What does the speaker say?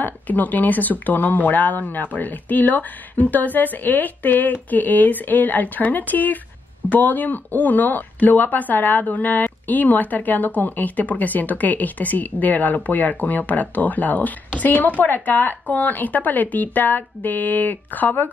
Que no tiene ese subtono morado ni nada por el estilo. Entonces este, que es el Alternative Volume 1, lo voy a pasar a donar y me voy a estar quedando con este porque siento que este sí de verdad lo puedo llevar conmigo para todos lados. Seguimos por acá con esta paletita de CoverGirl.